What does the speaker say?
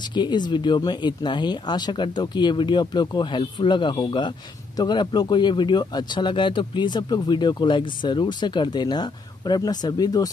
के इस वीडियो में इतना ही। आशा करता हूँ कि ये वीडियो आप लोग को हेल्पफुल लगा होगा। तो अगर आप लोग को ये वीडियो अच्छा लगा है तो प्लीज़ आप लोग वीडियो को लाइक ज़रूर से कर देना और अपना सभी दोस्तों।